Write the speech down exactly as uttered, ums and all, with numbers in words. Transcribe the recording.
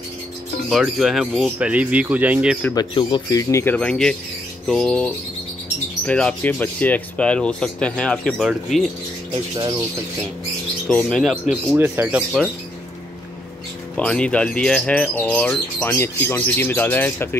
Bird जो हैं वो पहले ही वीक हो जाएंगे, फिर बच्चों को फीड नहीं करवाएंगे तो फिर आपके बच्चे एक्सपायर हो सकते हैं, आपके बर्ड भी एक्सपायर हो सकते हैं। तो मैंने अपने पूरे सेटअप पर पानी डाल दिया है और पानी अच्छी क्वांटिटी में डाला है। तकरीबन।